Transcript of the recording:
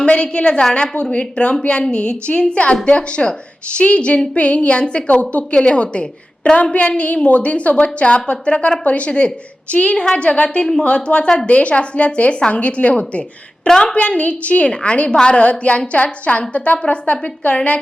अमेरिकेला जाण्यापूर्वी ट्रम्प यांनी चीनचे अध्यक्ष शी जिनपिंग यांचे कौतुक केले होते. ट्रम्प यांनी मोदींसोबतच्या पत्रकार परिषदेत चीन हा जगातील महत्त्वाचा देश असल्याचे सांगितले होते. ट्रम्प यांनी चीन आणि भारत यांच्यात शांतता प्रस्थापित करण्याच्या.